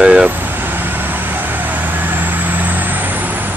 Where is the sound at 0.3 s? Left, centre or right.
Right.